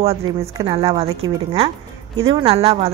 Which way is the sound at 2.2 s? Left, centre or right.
Right.